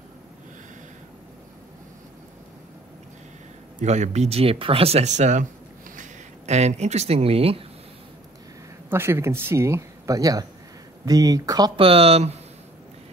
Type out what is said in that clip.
You got your BGA processor, and interestingly, not sure if you can see, but yeah, the copper